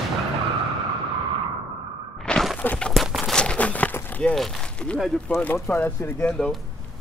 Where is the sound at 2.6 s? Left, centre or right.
Left.